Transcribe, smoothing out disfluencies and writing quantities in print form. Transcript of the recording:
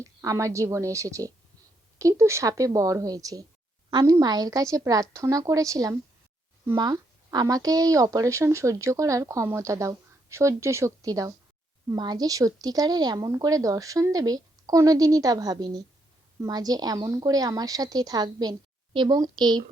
আমার জীবনে এসেছে, কিন্তু সাপে বর হয়েছে। আমি মায়ের কাছে প্রার্থনা করেছিলাম, মা আমাকে এই অপারেশন সহ্য করার ক্ষমতা দাও, সহ্য শক্তি দাও। মা যে সত্যিকারের এমন করে দর্শন দেবে কোনো দিনই তা ভাবিনি। মা যে এমন করে আমার সাথে থাকবেন এবং এই।